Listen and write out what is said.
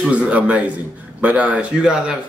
Was amazing. But if you guys haven't